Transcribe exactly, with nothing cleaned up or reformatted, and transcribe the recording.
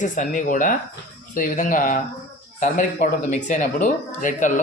అన్నీ కూడా సో ఈ విధంగా టర్మరిక్ పౌడర్తో మిక్స్ అయినప్పుడు రెడ్ కలర్లో.